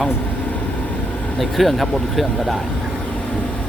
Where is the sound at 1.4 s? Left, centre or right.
Centre.